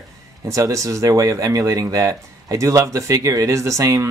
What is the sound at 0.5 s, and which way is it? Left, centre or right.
Speech, right.